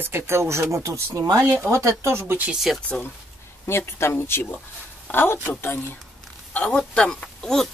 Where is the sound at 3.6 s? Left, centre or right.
Left.